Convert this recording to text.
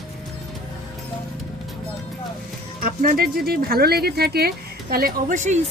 আপনাদের যদি ভালো লেগে থাকে তাহলে অবশ্যই।